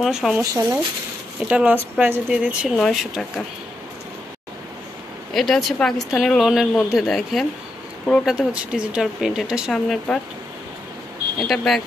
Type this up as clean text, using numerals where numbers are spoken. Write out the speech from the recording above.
কোনো সমস্যা নেই। এটা লস প্রাইসে দিয়ে দিচ্ছি 900 টাকা। এটা হচ্ছে পাকিস্তানি লোনের মধ্যে দেখেন, পুরোটাতে হচ্ছে ডিজিটাল প্রিন্ট। এটা সামনের পার্ট, এটা ব্যাক।